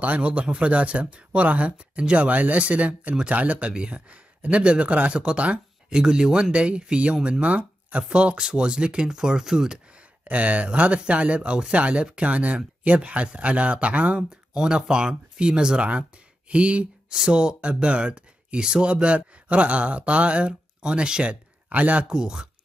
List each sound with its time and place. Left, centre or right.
0.0 s speech: right; by 9.8 s centre
10.2 s speech: right
14.3 s speech: centre
22.1 s speech: centre